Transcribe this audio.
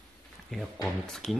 エアコン付き。